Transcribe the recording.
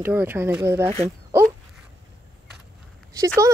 Dora trying to go to the bathroom. Oh! She's going to